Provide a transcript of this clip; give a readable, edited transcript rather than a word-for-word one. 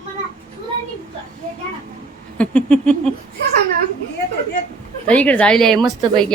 तर इकडे झालेली आहे मस्तपैकी.